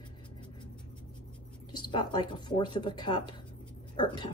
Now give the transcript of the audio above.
Just about like a fourth of a cup, or